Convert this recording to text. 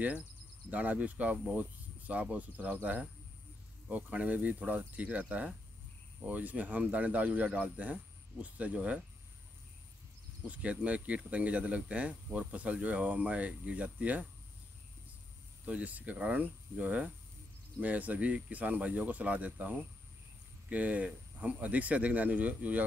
है। दाना भी उसका बहुत साफ और सुथरा होता है और खाने में भी थोड़ा ठीक रहता है। और जिसमें हम दानेदार यूरिया डालते हैं उससे जो है उस खेत में कीट पतंगे ज़्यादा लगते हैं और फसल जो है हवा में गिर जाती है। तो जिसके कारण जो है मैं सभी किसान भाइयों को सलाह देता हूँ कि हम अधिक से अधिक नैनो यूरिया।